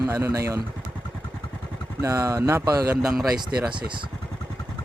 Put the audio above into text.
Ano na yon na napakagandang rice terraces.